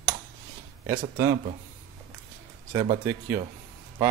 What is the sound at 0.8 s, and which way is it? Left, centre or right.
Speech, centre.